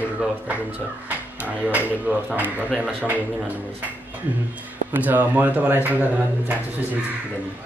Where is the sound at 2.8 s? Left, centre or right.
Right.